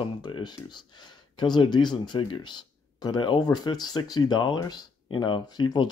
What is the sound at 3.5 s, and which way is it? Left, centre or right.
Speech, left.